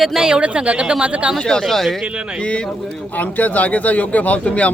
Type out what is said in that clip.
देत नाही एवढंच सांगा, कारण माझं कामच तेवढं विषय असा आहे की आमच्या जागेचा योग्य भाव तुम्ही.